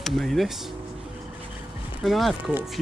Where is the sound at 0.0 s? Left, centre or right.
Centre.